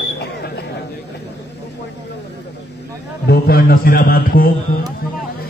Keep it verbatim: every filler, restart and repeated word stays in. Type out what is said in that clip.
दो पॉइंट नसीराबाद को।